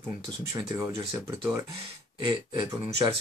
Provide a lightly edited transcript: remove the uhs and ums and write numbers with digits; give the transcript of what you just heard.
Appunto semplicemente rivolgersi al pretore e pronunciarsi.